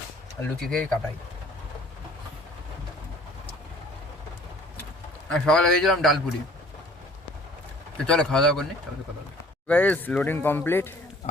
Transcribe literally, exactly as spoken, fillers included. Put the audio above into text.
আর লুচি খেয়েই কাটাই। আর সকালে খেয়েছিলাম ডালপুরি। তো চলো খাওয়া দাওয়া করে নি, তারপরে কথা হবে। Guys, loading complete.